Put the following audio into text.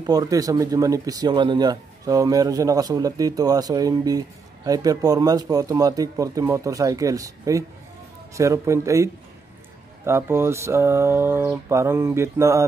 40, so medyo manipis yung ano niya. So meron siya nakasulat dito, Haso MB High Performance for Automatic 40 Motorcycles. Okay? 0.8. Tapos parang Vietnam.